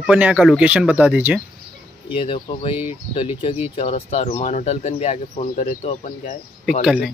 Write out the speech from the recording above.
अपन यहाँ का लोकेशन बता दीजिए। ये देखो भाई, टोली चौकी चौरस्ता रुमान होटल कन भी आके फ़ोन करे तो अपन क्या है पिक कर लेंगे।